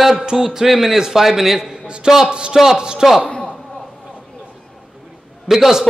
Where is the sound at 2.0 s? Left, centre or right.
Centre.